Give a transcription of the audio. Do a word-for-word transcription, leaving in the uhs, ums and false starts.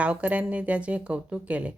गावकऱ्यांनी त्याचे कौतुक केले.